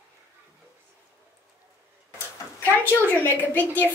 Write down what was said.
Can children make a big difference?